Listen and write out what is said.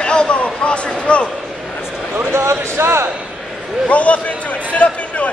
Elbow across your throat. Go to the other side. Roll up into it. Sit up into it.